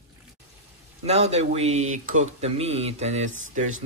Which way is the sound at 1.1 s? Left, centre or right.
Right.